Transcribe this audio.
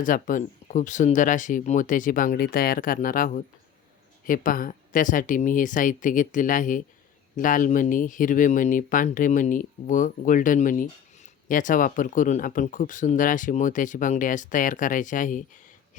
आज आपण खूप सुंदर अशी मोत्याची बांगडी तयार करणार आहोत. हे पहा, त्यासाठी मी हे साहित्य घेतलेलं आहे. लाल मणी, हिरवे मणी, पांढरे मणी व गोल्डन मणी याचा वापर करून आपण खूप सुंदर अशी मोत्याची बांगडी आज तयार करायची आहे.